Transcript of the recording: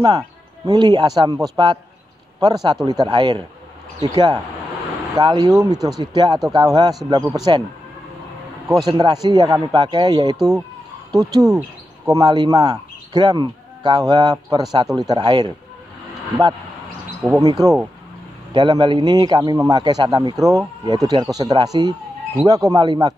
5 mili asam fosfat per 1 liter air. 3. Kalium hidroksida atau KOH 90%. Konsentrasi yang kami pakai yaitu 7,5 gram KOH per 1 liter air. 4. Pupuk mikro. Dalam hal ini kami memakai Santa Mikro, yaitu dengan konsentrasi 2,5